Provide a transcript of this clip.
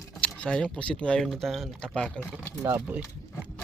Sayang, pusit nga yun natapakan ko. Labo eh.